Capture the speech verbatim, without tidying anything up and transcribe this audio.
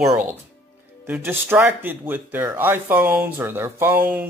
World. They're distracted with their iPhones or their phones.